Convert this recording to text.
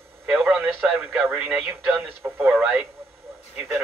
Okay, over on this side, we've got Rudy. Now, you've done this before, right? You've done